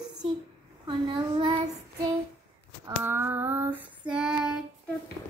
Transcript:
See on the last day of September.